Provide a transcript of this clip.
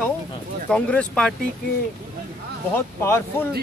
हूँ। कांग्रेस पार्टी के बहुत पावरफुल।